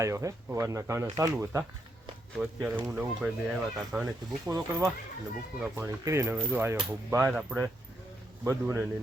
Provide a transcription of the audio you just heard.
આવ્યો હે. સવારના કાણા ચાલુ હતા, તો અત્યારે હું નવું ભાઈ બે આવ્યા હતા ઘાણેથી બપોરો કરવા અને બપોરા પાણી કરીને હવે જો આવ્યો હું બહાર. આપણે બધું ને.